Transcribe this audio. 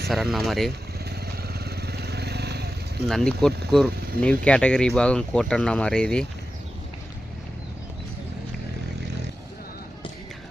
సరన్న మరి Nandikotkur new category విభాగం కోటన్న మరి ఇది.